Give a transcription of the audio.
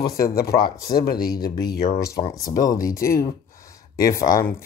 Within the proximity to be your responsibility too, if I'm